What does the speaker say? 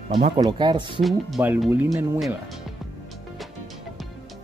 Vamos a colocar su valvulina nueva.